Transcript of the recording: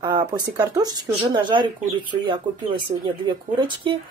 А после картошечки уже нажарю курицу. Я купила сегодня две курочки.